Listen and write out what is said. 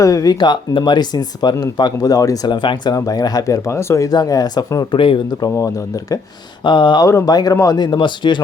வீக்காக இந்த மாதிரி சீன்ஸ் பாருன்னு பார்க்கும்போது ஆடியன்ஸ் எல்லாம், ஃபேன்ஸ் எல்லாம் பயங்கர ஹாப்பியாக இருப்பாங்க. ஸோ இதாங்க சப்னு டுடே வந்து ப்ரோமோ வந்து வந்திருக்கு. அவரும் பயங்கரமாக வந்து இந்த மாதிரி சுச்சுவேஷன்.